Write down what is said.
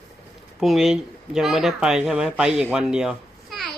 พรุ่งนี้ยังไม่ได้ไปใช่ไหมไปอีกวันเดียว ใช่